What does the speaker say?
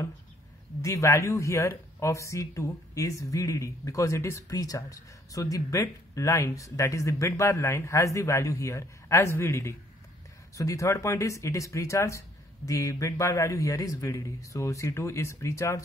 The value here of C2 is VDD because it is precharged. So the bit lines, that is the bit bar line, has the value here as VDD. So the third point is it is precharged. The bit bar value here is VDD. So C2 is precharged.